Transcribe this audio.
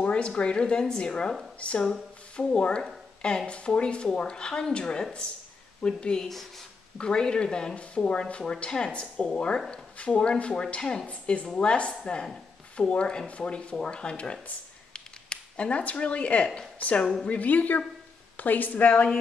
4 is greater than 0, so 4 and 44 hundredths would be greater than 4 and 4 tenths, or 4 and 4 tenths is less than 4 and 44 hundredths. And that's really it. So review your place value.